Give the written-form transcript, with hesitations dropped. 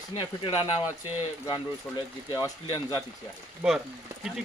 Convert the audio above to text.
फेटेडा नावाचे गांडूळ सोडले, जे की ऑस्ट्रेलियन जातीचे आहे. बर, किती?